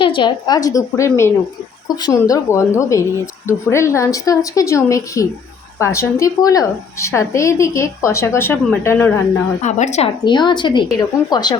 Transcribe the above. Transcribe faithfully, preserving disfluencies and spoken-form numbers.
যাক, আজ দুপুরের মেনু কি। খুব সুন্দর গন্ধ বেরিয়েছে। দুপুরের লাঞ্চ তো আজকে জমে ক্ষীর, বাসন্তী পোলাও, সাথে এদিকে কষা কষা মাটনও রান্না হচ্ছে, আবার চাটনিও আছে। দেখ, এরকম কষা।